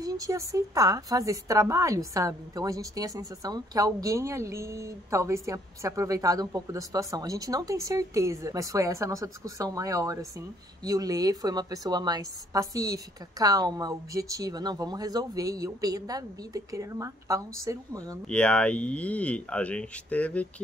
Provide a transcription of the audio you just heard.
A gente ia aceitar fazer esse trabalho, sabe? Então a gente tem a sensação que alguém ali talvez tenha se aproveitado um pouco da situação. A gente não tem certeza, mas foi essa a nossa discussão maior, assim. E o Lê foi uma pessoa mais pacífica, calma, objetiva. Não, vamos resolver. E eu, pé da vida, querendo matar um ser humano. E aí a gente teve que